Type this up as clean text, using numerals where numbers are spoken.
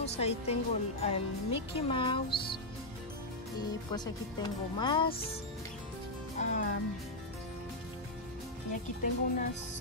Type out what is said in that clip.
Ahí tengo el Mickey Mouse. Y pues aquí tengo más. Y aquí tengo unas.